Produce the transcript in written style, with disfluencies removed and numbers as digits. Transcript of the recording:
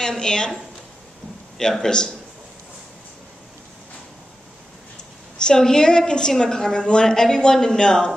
I'm Ann. Yeah, I'm Chris. So here at Consumer Karma, we want everyone to know